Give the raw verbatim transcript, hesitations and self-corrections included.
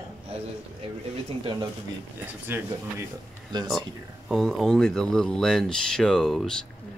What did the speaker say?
As is, every, everything turned out to be Yes, it's there only the lens here. O- Only the little lens shows.